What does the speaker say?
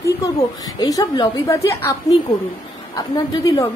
কি করব? এইসব লবিবাজি আপনি করুন। আপনার যদি লবি